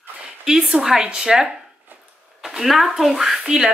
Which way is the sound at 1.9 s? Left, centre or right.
Right.